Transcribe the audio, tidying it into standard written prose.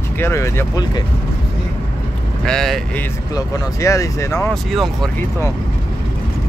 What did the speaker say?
Chiquero y vendía pulque. Sí. Y lo conocía, dice, no, sí, don Jorgito.